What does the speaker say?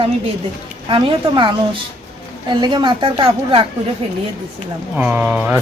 আমি বেঁধে, আমিও তো মানুষ, এর লেগে মাথার কাপড় রাগ করে ফেলিয়ে দিছিলাম। ও।